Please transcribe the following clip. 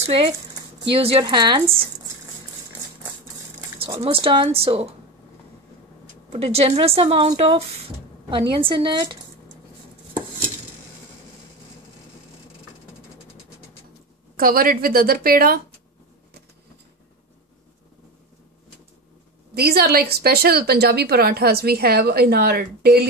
Way, use your hands. It's almost done, so put a generous amount of onions in it. Cover it with other pedha. These are like special Punjabi paranthas we have in our daily